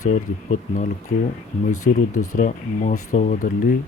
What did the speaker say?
2024 ಮೈಸೂರು ದಸರಾ ಮಹೋತ್ಸವದಲ್ಲಿ.